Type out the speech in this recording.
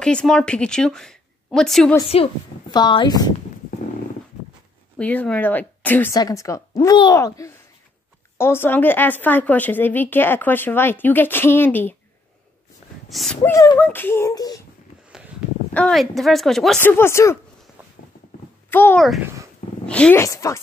Okay, smart Pikachu. What's 2 plus 2? 5. We just learned it like 2 seconds ago. Wrong! Also, I'm gonna ask 5 questions. If you get a question right, you get candy. Sweet, I want candy. Alright, the first question. What's 2 plus 2? 4. Yes, fuck.